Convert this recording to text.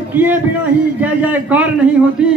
किए बिना ही जय जयकार नहीं होती।